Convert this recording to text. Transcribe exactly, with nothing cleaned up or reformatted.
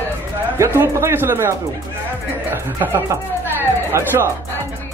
यार तुम्हें पता कैसे चला मैं यहाँ पे हूँ? अच्छा।